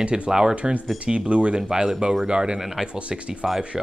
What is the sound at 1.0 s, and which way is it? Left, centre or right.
Speech, right.